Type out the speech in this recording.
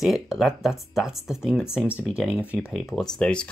it. That's the thing that seems to be getting a few people. It's those